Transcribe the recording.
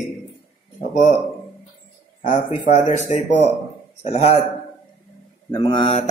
Opo. Happy Father's Day po sa lahat ng mga